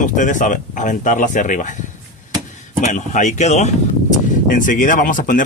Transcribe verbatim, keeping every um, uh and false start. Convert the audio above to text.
Ustedes aventarla hacia arriba. Bueno, ahí quedó. Enseguida vamos a poner